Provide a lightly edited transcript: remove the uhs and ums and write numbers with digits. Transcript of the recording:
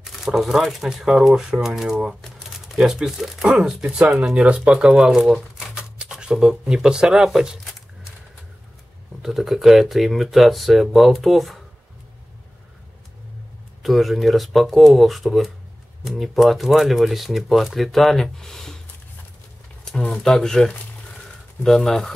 Прозрачность хорошая у него. Я специально не распаковал его, чтобы не поцарапать. Вот это какая-то имитация болтов. Тоже не распаковывал, чтобы не поотваливались, не поотлетали. Также дана.